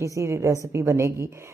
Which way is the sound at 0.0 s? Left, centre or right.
Right.